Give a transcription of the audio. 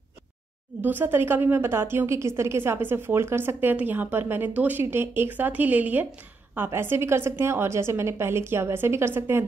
दूसरा तरीका भी मैं बताती हूँ कि किस तरीके से आप इसे फोल्ड कर सकते हैं। तो यहाँ पर मैंने दो शीटें एक साथ ही ले ली है। आप ऐसे भी कर सकते हैं और जैसे मैंने पहले किया वैसे भी कर सकते हैं।